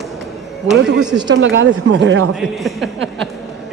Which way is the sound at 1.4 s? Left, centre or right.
Right.